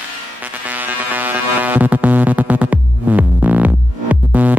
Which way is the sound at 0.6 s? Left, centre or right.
Right.